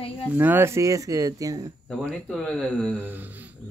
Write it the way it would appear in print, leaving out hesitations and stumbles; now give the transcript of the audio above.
No, sí, es que tiene. Está bonito el.